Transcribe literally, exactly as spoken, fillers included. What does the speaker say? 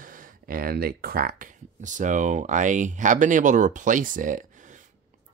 and they crack. So I have been able to replace it.